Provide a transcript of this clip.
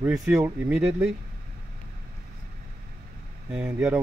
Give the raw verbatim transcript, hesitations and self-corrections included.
Refuel immediately, and the other